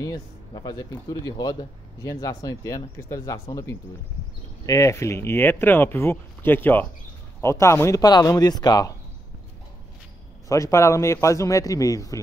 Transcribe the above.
Vai fazer pintura de roda, higienização interna, cristalização da pintura. É, filhinho, e é trampo, viu? Porque aqui, ó, olha o tamanho do paralama desse carro. Só de paralama aí é quase 1,5 metro, filhinho.